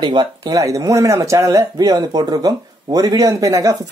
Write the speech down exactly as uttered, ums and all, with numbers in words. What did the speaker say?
வார். ஓகேங்களா? இது மூணுமே நம்ம சேனல்ல வீடியோ வந்து போட்டிருக்கோம். ஒரு வீடியோ வந்து போயினாக்கா.